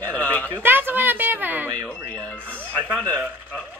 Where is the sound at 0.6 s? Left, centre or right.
Right.